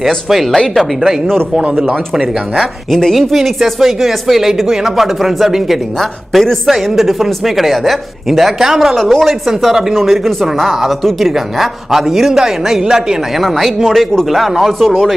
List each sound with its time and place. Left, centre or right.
0.0 s speech: centre
1.9 s speech: right
2.6 s speech: centre
5.9 s a woman's voice: centre
8.9 s a man's voice: centre
13.4 s speech: centre